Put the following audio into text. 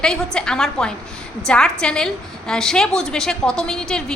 এটাই হচ্ছে আমার পয়েন্ট। যার চ্যানেল সে বুঝবে সে কত মিনিটের।